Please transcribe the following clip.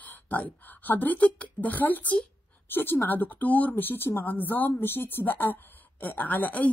طيب حضرتك دخلتي، مشيتي مع دكتور، مشيتي مع نظام، مشيتي بقى على اي.